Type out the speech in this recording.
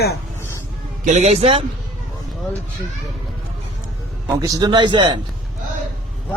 কে লেগে আইছেন? কিসের জন্য আইছেন?